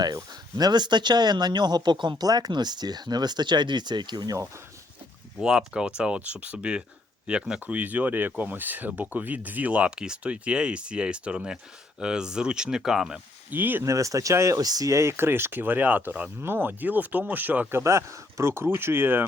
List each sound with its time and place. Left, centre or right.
0.0 s speech: right
5.4 s speech: centre
7.6 s speech: right; by 13.1 s centre
13.5 s speech: right
13.8 s speech: right
14.6 s speech: right
17.7 s speech: right